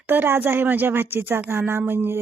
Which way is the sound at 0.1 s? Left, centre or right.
Right.